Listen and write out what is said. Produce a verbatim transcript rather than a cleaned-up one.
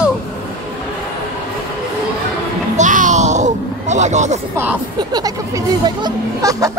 Wow! Oh my god, this is fast! I can feel you wiggling.